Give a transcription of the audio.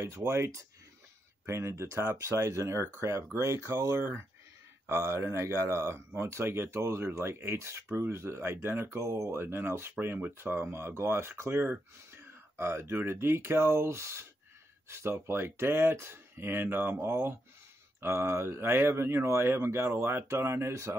White, painted the top sides in aircraft gray color. Then I got once I get those, there's like 8 sprues identical, and then I'll spray them with some gloss clear, do the decals, stuff like that, and I haven't, you know, I haven't got a lot done on this.